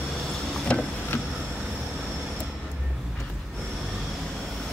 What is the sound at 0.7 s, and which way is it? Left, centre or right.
Vehicle, centre.